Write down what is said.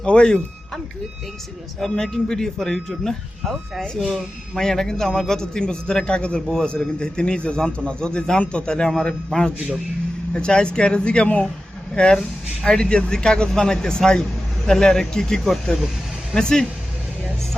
How are you? I'm good, thanks, and yourself? I'm making video for YouTube, না? Okay. So মাইয়াটা কিন্তু আমার গত 3 বছর ধরে কাগজের বউ আছিল, কিন্তু হেতে নিজে জানতো না। যদি জানতো তাহলে আমার বাঁশ দিল। আচ্ছা, আজকে আর জিগামো এর আইডি দিয়ে যদি কাগজ বানাইতে চাই তাহলে আর কি কি করতে হবে। Messi? Yes.